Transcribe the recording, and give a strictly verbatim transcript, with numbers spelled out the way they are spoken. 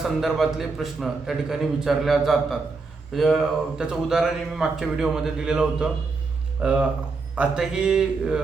संदर्भातले प्रश्न त्या ठिकाणी विचारल्या जातात. म्हणजे त्याचं उदाहरण मी मागच्या व्हिडिओमध्ये दिलेलं होतं. आताही.